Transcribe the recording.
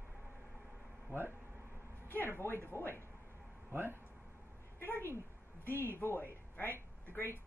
What? You can't avoid the void. What? You're talking the void, right? The great